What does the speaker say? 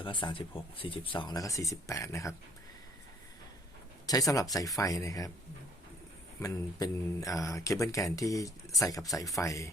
แล้วก็ 36 42 แล้วก็ 48 นะครับ ใช้สำหรับสายไฟนะครับ มันเป็นเคเบิลแกนที่ใส่กับสายไฟ